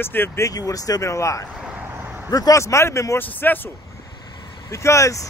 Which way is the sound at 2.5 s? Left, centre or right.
Left.